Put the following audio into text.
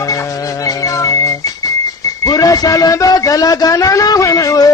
Bure shalombe zalagana na wewe.